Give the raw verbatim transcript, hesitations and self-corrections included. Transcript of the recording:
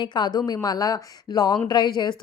కాదు, మేము అలా లాంగ్ డ్రైవ్ చేస్తూ.